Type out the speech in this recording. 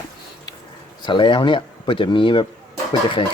สะแลเฮาเนี่ย เปิ้นจะมีแบบ เปิ้นจะแ